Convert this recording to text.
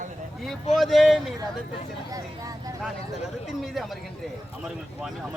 இப்போதே நீ ரதத்தை செலுத்தி நான் இந்த ரதத்தின் மீது அமர்கின்றேன். அமருங்கள் சுவாமி.